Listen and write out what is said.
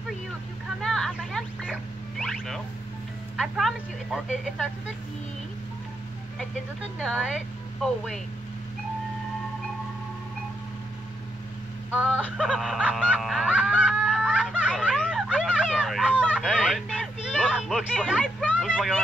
For you if you come out, I'm a hamster. No? I promise you, it starts with a D. It ends with a nut. Oh, wait. I'm sorry. I'm sorry. Hey, looks like.